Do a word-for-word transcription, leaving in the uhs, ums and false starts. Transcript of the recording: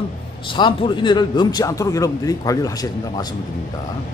삼 퍼센트 이내를 넘지 않도록 여러분들이 관리를 하셔야 된다 말씀을 드립니다.